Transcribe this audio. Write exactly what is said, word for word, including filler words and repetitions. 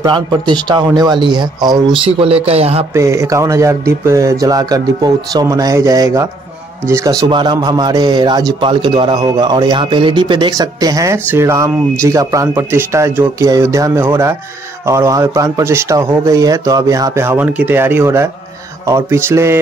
प्राण प्रतिष्ठा होने वाली है और उसी को लेकर यहाँ पे इक्यावन हजार दीप जलाकर दीपोत्सव मनाया जाएगा, जिसका शुभारंभ हमारे राज्यपाल के द्वारा होगा। और यहाँ पे L E D पे देख सकते हैं श्री राम जी का प्राण प्रतिष्ठा जो कि अयोध्या में हो रहा है और वहाँ पे प्राण प्रतिष्ठा हो गई है। तो अब यहाँ पे हवन की तैयारी हो रहा है। और पिछले।